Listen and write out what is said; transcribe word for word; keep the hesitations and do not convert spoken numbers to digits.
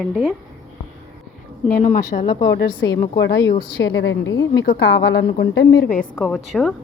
అండి. నేను మసాలా పౌడర్స్ ఏమి కూడా యూస్ చేయలేదండి. మీకు కావాలనుకుంటే మీరు వేసుకోవచ్చు.